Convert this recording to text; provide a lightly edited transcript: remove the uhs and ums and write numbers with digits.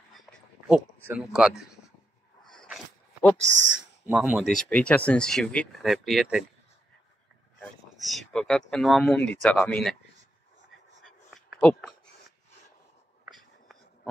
Oh, să nu cad. Ops! Mamă, deci pe aici sunt și vipere, prieteni. Păcat că nu am undița la mine. Op!